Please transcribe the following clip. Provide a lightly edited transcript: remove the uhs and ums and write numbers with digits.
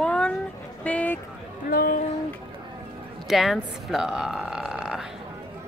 One big long dance floor.